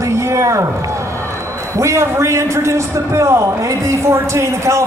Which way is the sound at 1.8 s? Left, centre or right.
Right.